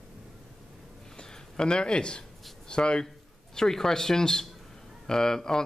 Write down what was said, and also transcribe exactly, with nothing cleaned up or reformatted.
And there it is. So three questions. Uh,